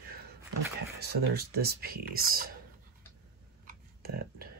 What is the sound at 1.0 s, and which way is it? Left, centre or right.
Speech, right.